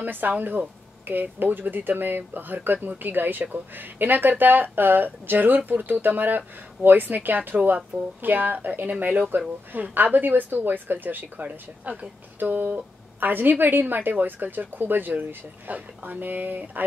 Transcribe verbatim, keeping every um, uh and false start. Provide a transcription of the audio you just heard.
તમે સાઉન્ડ હો કે બહુ જ બધી તમે હરકત મુરકી ગાઈ શકો, એના કરતાં જરૂર પૂરતું તમારા વોઇસને ક્યાં થ્રો આપવો, ક્યાં એને મેલો કરવો, આ બધી વસ્તુ વોઇસ કલ્ચર શીખવાડે છે. ઓકે તો આજની પેઢી માટે વોઇસ કલ્ચર ખૂબ જ જરૂરી છે. ઓકે. અને આઈ.